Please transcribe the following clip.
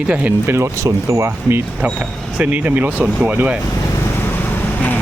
นี่จะเห็นเป็นรถส่วนตัวมีแถวเส้นนี้จะมีรถส่วนตัวด้วย